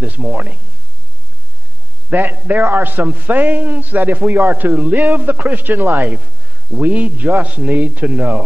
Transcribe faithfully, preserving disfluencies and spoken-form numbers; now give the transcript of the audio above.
This morning. That there are some things that if we are to live the Christian life, we just need to know.